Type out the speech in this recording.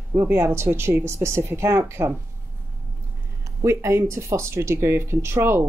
we'll be able to achieve a specific outcome. We aim to foster a degree of control.